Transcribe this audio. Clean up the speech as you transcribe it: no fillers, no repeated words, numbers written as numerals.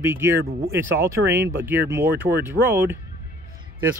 Be geared, it's all terrain, but geared more towards road. This